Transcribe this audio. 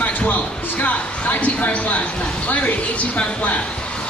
By 12. Scott, 19.5 flat. Larry, 18.5 flat.